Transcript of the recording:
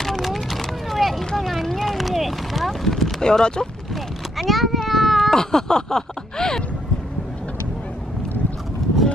오늘 왜 이건 안 열려있어? 열어줘? 네. 안녕하세요.